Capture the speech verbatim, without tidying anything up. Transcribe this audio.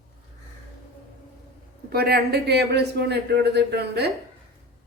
ഇപ്പോൾ രണ്ട് table spoon ഇട്ട് കൊടുത്തിട്ടുണ്ട്.